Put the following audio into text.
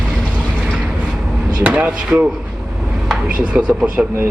Ziemniaczków i wszystko, co potrzebne.